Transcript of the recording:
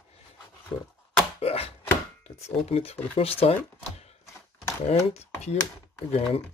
So let's open it for the first time and peel again.